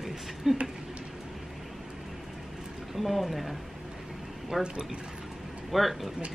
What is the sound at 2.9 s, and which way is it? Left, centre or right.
Speech, centre.